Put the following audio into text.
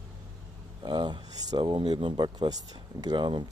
A sa ovom jednom Buckfast granom.